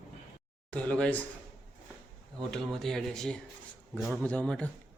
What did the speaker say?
તો hello guys, હોટલમાંથી હેડ્યા છીએ ગ્રાઉન્ડમાં જવા માટે.